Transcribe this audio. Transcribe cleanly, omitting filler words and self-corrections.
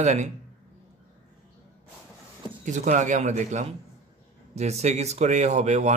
জানি, কিছুক্ষণ আগে আমরা দেখলাম যে সেক স্কোয়ার এ হবে 1।